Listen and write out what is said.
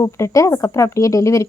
கூப்பிட்டுட்டு அதுக்கப்புறம் அப்படியே டெலிவரி.